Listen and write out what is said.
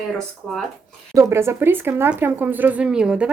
Розклад. Добре, запорізьким напрямком зрозуміло. Давай.